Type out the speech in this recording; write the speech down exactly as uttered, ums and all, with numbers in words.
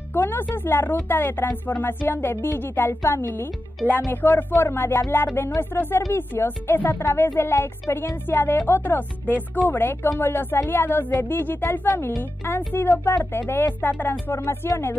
¿Conoces la ruta de transformación de Digital Family? La mejor forma de hablar de nuestros servicios es a través de la experiencia de otros. Descubre cómo los aliados de Digital Family han sido parte de esta transformación educativa.